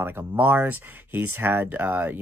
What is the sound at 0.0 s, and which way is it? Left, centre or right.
Speech, right.